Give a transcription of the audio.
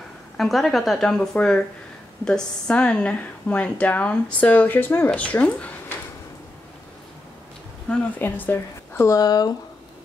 I'm glad I got that done before the sun went down. So here's my restroom. I don't know if Anna's there. Hello?